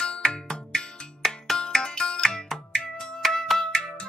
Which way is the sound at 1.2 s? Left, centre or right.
Centre.